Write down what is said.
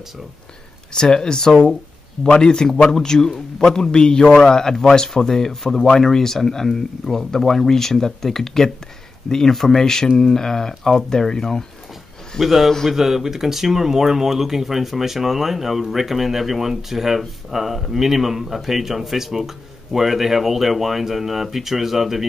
So what do you think? What would be your advice for the wineries and well, the wine region that they could get the information out there? You know, With the consumer more and more looking for information online, I would recommend everyone to have minimum a page on Facebook where they have all their wines and pictures of the.